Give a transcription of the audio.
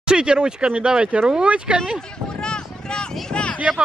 Машите ручками, давайте ручками. Ура, ура, ура! Все.